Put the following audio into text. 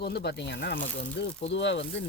வந்து பார்த்தீங்கன்னா நமக்கு வந்து பொதுவாக வந்து.